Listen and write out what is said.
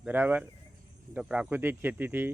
બરાબર? તો પ્રાકૃતિક ખેતીથી.